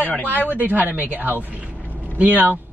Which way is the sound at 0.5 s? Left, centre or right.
Right.